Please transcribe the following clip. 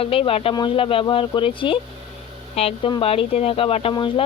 বাটা মশলা ব্যবহার করেছি, একদম বাড়িতে থাকা বাটা মশলা।